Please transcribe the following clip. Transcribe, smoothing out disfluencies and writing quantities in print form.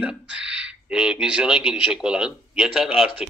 Vizyona girecek olan Yeter Artık.